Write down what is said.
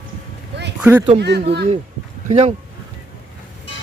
그랬던 분들이 그냥.